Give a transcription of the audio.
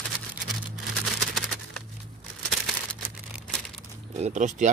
Ini terus dia.